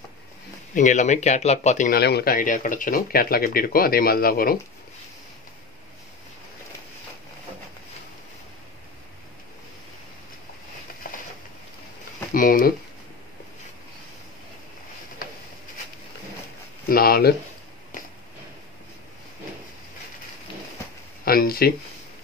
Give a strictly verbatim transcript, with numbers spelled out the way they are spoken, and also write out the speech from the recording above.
நீங்கள் எல்லாமே கேட்லாக் பார்த்தீங்கனாலே உங்களுக்கு ஐடியா கிடச்சிடும். கேட்லாக் எப்படி இருக்கோ அதே மாதிரி தான் வரும். மூணு, நாலு, அஞ்சு.